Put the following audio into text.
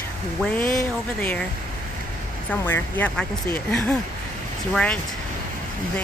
Way over there somewhere. Yep, I can see it. It's right there.